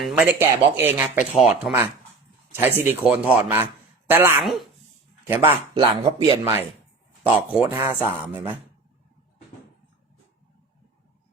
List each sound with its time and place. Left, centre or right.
0.0 s speech: centre
5.7 s speech: right